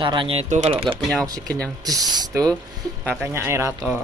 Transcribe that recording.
Caranya itu kalau nggak punya oksigen yang jus tuh pakainya aerator.